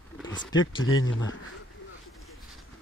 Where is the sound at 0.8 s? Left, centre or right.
Left.